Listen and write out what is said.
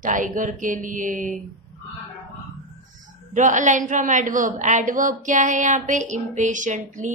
Tiger के लिए। Draw a line from adverb. Adverb क्या है यहाँ पे? इम्पेशेंटली।